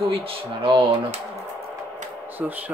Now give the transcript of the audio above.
Madonna.